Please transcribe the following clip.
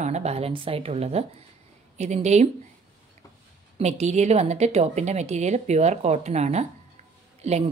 ആണ് ബാലൻസ് ആയിട്ടുള്ളത്. ഇതിന്റെയും മെറ്റീരിയൽ വന്നിട്ട് ടോപ്പിന്റെ material pure cotton ആണ്. ലെങ്ത്.